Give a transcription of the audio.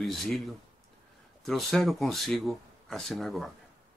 Exílio, trouxeram consigo a sinagoga.